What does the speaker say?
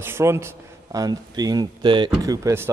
Front, and being the coupe style.